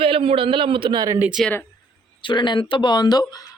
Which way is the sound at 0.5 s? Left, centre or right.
Right.